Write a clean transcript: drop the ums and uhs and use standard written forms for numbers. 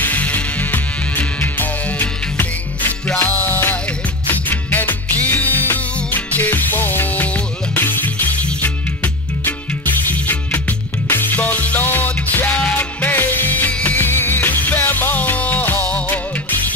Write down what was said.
All things bright and beautiful. The Lord Jah made them all.